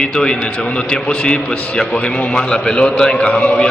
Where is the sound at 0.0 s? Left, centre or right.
Centre.